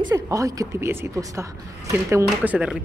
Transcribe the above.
Ay, qué tibiecito está. Siente uno que se derrite.